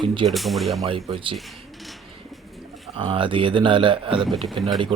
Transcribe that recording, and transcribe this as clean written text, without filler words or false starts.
குஞ்சு எடுக்க முடியாமல் ஆகிப்போச்சு. அது எதனால், அதை பற்றி பின்னாடி.